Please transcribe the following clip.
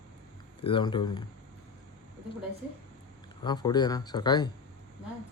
ते जाऊन ठेवून ये. उद्या फोडायचे? हा, फोडूया ना सकाळी. नाही.